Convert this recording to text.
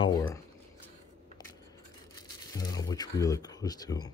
I don't know which wheel it goes to.